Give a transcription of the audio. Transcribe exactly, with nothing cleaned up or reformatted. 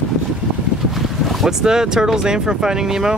What's the turtle's name from Finding Nemo?